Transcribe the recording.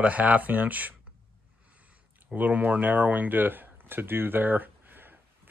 A half inch, a little more narrowing to do there.